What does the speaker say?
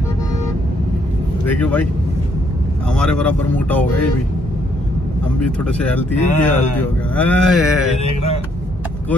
देखियो भाई हमारे बराबर मोटा हो गया ये भी, हम भी थोड़े से हेल्थी है, ये हेल्थी हो गया। ये देखना।